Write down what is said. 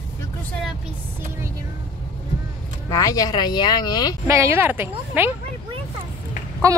Yo crucé la piscina y yo no. Vaya, Rayán, ¿eh? Ven a ayudarte. Ven. ¿Cómo?